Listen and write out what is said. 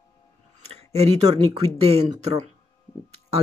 E ritorni qui dentro.